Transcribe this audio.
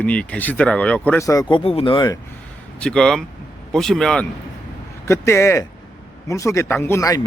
분이 계시더라고요. 그래서 그 부분을 지금 보시면 그때 물속에 담근 아이입니다.